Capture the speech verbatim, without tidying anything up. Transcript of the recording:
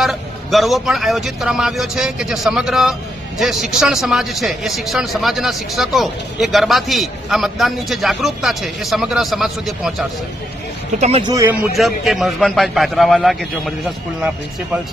ગરબો પણ આયોજિત કરવામાં આવ્યો છે કે જે સમગ્ર જે શિક્ષણ સમાજ છે, એ શિક્ષણ સમાજના શિક્ષકો એ ગરબાથી આ મતદાનની જે જાગૃતતા છે એ સમગ્ર સમાજ સુધી પહોંચાડશે. તો તમે જોયું એ મુજબ કે મઝબાનભાઈ પાત્રાવાલા, કે જો મદ્રેસા સ્કૂલના પ્રિન્સિપલ.